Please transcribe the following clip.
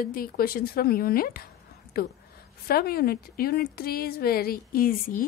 The questions from unit 2. From unit 3 is very easy.